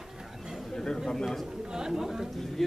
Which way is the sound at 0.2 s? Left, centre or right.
Centre.